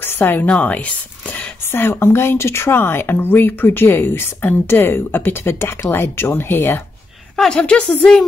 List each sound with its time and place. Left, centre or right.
0.0 s a sound: left
0.5 s speech: left
1.7 s speech: left
7.3 s a woman's voice: centre